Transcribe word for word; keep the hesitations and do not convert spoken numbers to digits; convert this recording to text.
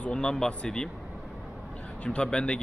Ondan bahsedeyim. Şimdi tabii ben de